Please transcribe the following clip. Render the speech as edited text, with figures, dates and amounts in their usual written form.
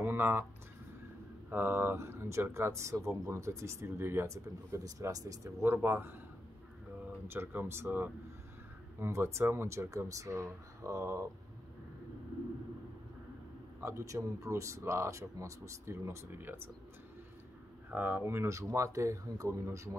Încercați să vă îmbunătățiți stilul de viață, pentru că despre asta este vorba. Încercăm să învățăm, încercăm să aducem un plus la, așa cum am spus, stilul nostru de viață. Un minut jumate, încă un minut jumătate.